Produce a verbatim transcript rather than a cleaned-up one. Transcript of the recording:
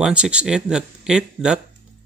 one six eight dot eight dot